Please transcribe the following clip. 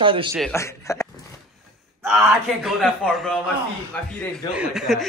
Try this shit. I can't go that far, bro. My feet ain't built like that.